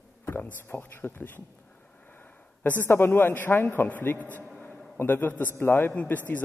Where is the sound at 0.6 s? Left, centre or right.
Left.